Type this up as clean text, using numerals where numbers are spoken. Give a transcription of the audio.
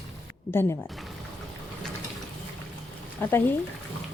धन्यवाद. आता ही.